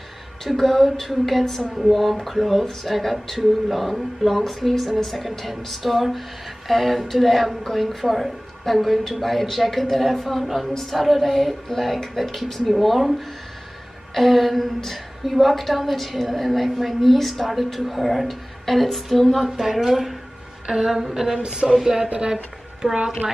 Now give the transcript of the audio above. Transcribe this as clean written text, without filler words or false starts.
To go to get some warm clothes. I got two long, long sleeves in a second-hand store, and today I'm going to buy a jacket that I found on Saturday, like that keeps me warm. And we walked down that hill and like my knee started to hurt, and it's still not better. And I'm so glad that I brought like